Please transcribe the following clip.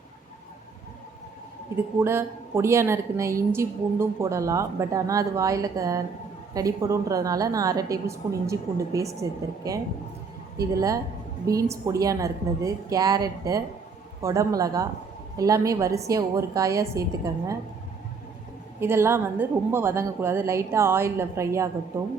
இது கூட பொடியாக நறுக்குன இஞ்சி பூண்டும் போடலாம். பட் ஆனால் அது வாயில் கடிப்படுன்றதுனால நான் அரை டேபிள் ஸ்பூன் இஞ்சி பூண்டு பேஸ்ட் சேர்த்துருக்கேன். இதில் பீன்ஸ் பொடியாக நறுக்குனது, கேரட்டு, கொடமிளகா எல்லாமே வரிசையாக ஒவ்வொரு காயாக சேர்த்துக்கங்க. இதெல்லாம் வந்து ரொம்ப வதங்கக்கூடாது, லைட்டாக ஆயிலில் ஃப்ரை ஆகட்டும்.